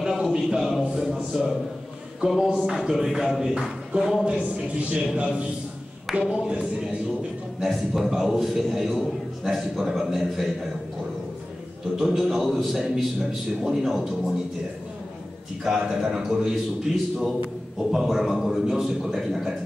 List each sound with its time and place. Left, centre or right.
0.0 s a sound: centre
0.6 s music: centre
2.2 s a man's voice: centre
4.9 s a man's voice: right
7.6 s a man's voice: centre
12.0 s a man's voice: centre
15.6 s a man's voice: centre